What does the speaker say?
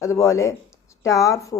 അതുപോലെ സ്റ്റാർ.